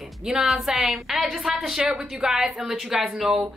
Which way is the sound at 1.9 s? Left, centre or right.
Right.